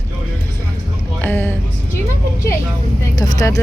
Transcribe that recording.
To wtedy.